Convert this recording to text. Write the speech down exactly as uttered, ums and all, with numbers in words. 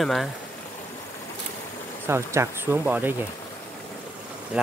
Mà sao chặt xuống bỏ đây nhỉ?